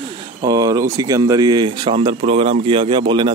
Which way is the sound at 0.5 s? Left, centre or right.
Centre.